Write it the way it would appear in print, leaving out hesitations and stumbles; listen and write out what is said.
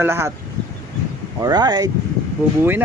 Lahat. Alright, bubuuin na.